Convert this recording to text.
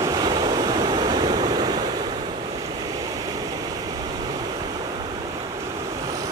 (no speech)